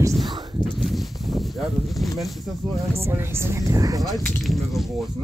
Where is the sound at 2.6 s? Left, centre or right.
Right.